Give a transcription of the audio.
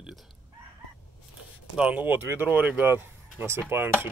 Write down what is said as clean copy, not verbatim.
Да, ну вот ведро, ребят, насыпаем сюда.